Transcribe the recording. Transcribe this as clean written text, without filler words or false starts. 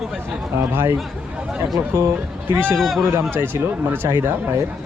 ভাই 1,30,000-এর উপরে দাম চাইছিল, মানে চাহিদা ভাইয়ের।